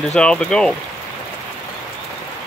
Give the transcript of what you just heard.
Dissolve the gold.